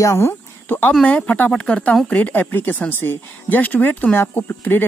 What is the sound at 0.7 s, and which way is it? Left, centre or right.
Speech, left.